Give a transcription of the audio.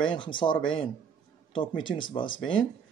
45، donc 277.